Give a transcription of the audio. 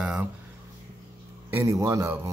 Any one of them.